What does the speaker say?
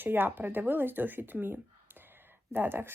Що я придивилась до Fit Me. Да, так.